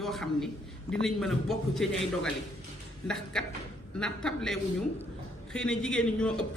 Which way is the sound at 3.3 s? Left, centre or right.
Centre.